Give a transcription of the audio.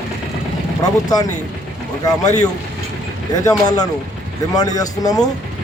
ప్రభుత్వాన్ని మరియు యజమానులను డిమాండ్ చేస్తున్నాము.